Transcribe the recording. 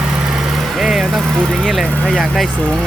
เอ๊ะมันต้องขูดอย่างนี้เลย ถ้าอยากได้สูง